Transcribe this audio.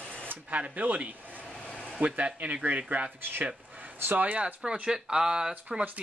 Compatibility with that integrated graphics chip. So yeah, that's pretty much it. That's pretty much the